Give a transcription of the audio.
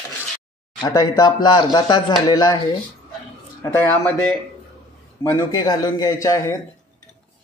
आता इथं आपला अर्धा तास झालेला आहे. आता यामध्ये मनुके घालून घ्यायचे आहेत.